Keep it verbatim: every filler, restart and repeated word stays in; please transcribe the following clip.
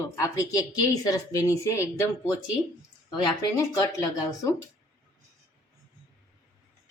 આપણી કેક કેવી સરસ બની છે, એકદમ પોચી. હવે આપણે એને કટ લગાવશું.